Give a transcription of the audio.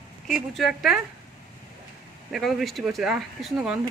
কি বুচু একটা দেখো বৃষ্টি পড়ছে, আহ কি সুন্দর গন্ধ।